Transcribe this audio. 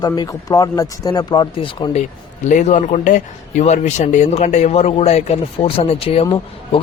మీకు ప్లాట్ నచ్చితేనే ప్లాట్ తీసుకోండి, లేదు అనుకుంటే your wish అండి. ఎందుకంటే ఎవరు కూడా ఎక్కడ ఫోర్స్ అనేది చేయము.